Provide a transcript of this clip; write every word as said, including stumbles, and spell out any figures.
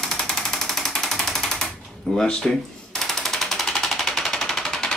Hoe was het?